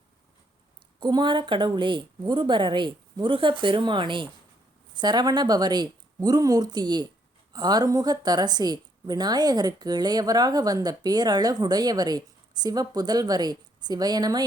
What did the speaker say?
குமார கடவுளே, குருபரரே, முருகப் பெருமானே, சரவணபவரே, குருமூர்த்தியே, ஆறுமுகத்தரசே, விநாயகருக்கு இளையவராக வந்த பேரழகுடையவரே, சிவப்புதல்வரே, சிவயநம.